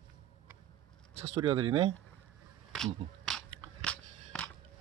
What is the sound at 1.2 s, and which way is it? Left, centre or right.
Speech, right.